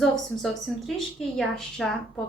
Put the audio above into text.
Зовсім-зовсім трішки я ще.